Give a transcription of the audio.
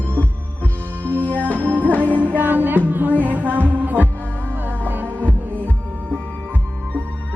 ยังเธอยังจำถ้อยคำของอ้าย